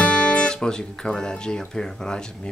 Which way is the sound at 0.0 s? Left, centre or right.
Left.